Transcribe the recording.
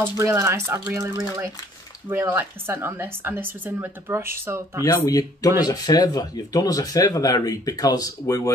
Really nice. I really, really, really like the scent on this, and this was in with the brush, so that's Yeah, well, you've done us a favour. You've done us a favour there, Reed, because we were